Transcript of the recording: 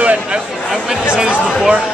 I meant to say this before.